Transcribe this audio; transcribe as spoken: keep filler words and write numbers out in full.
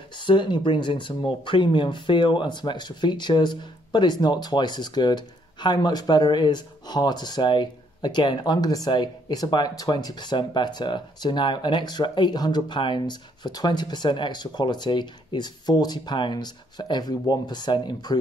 Certainly brings in some more premium feel and some extra features, but it's not twice as good. How much better it is, hard to say. Again, I'm gonna say it's about twenty percent better. So now an extra eight hundred pounds for twenty percent extra quality is forty pounds for every one percent improvement.